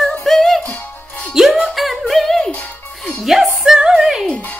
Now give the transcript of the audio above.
Be you and me. Yes, sirree.